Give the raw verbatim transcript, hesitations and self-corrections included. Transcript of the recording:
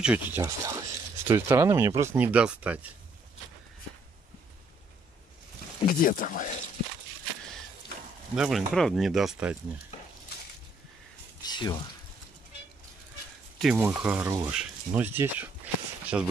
Чуть-чуть осталось. С той стороны мне просто не достать. Где там? Да блин, правда не достать мне. Все. Ты мой хороший. Но здесь сейчас.